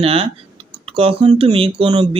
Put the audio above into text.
না কখন তুমি কোনো।